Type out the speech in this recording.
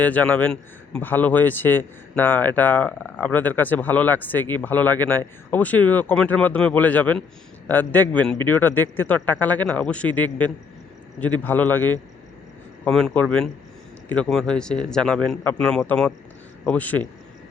জানাবেন ভালো হয়েছে না এটা আপনাদের কাছে ভালো লাগছে কি ভালো লাগে নাই, অবশ্যই কমেন্টের মাধ্যমে বলে যাবেন। দেখবেন ভিডিওটা, দেখতে তো আর টাকা লাগে না, অবশ্যই দেখবেন, যদি ভালো লাগে কমেন্ট করবেন, কীরকমের হয়েছে জানাবেন আপনার মতামত অবশ্যই।